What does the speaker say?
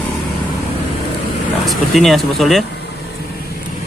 Nah, seperti ini ya sobat solder.